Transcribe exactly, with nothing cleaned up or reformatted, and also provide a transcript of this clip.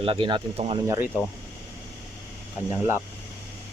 Lagay natin tong ano niya rito, kanyang lock.